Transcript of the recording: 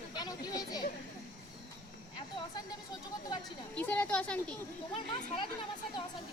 কেন, কি হয়েছে? এত অশান্তি আমি সহ্য করতে পারছি না। কিসের এত অশান্তি? তোমার মা সারাদিন আমার সাথে অশান্তি।